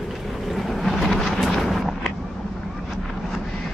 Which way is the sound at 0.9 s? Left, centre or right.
Centre.